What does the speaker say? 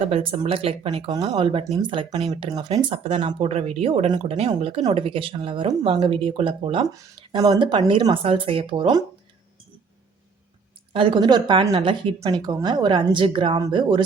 Bell சிம்பிளை click பண்ணிக்கோங்க. All பட்டனையும் செலக்ட் பண்ணி விட்டுருங்க ஃப்ரெண்ட்ஸ். அப்போ தான் நான் போடுற வீடியோ உடனுக்குடனே உங்களுக்கு நோட்டிஃபிகேஷனில் வரும். வாங்க வீடியோக்குள்ளே போகலாம். நம்ம வந்து பன்னீர் மசால் செய்ய போகிறோம். அதுக்கு வந்துட்டு ஒரு பேன் நல்லா ஹீட் பண்ணிக்கோங்க. ஒரு 5 கிராம்பு, ஒரு